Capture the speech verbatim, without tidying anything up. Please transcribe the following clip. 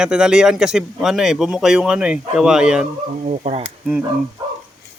Tinalian kasi ano eh, bumuka yung ano eh, kawayan. Ang okra. Mm.